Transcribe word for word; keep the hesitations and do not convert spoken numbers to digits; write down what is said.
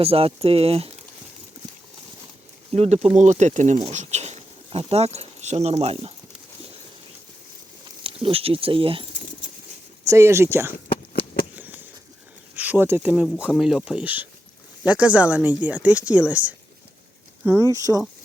Казати, люди помолотити не можуть. А так, все нормально. Дощі це є. Це є життя. Що ти тими вухами льопаєш? Я казала, не йди, а ти хотілась. Ну і все.